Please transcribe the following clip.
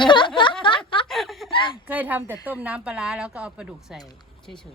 เคยทำแต่ต้มน้ำปลาร้าแล้วก็เอาปลาดุกใส่เฉยๆ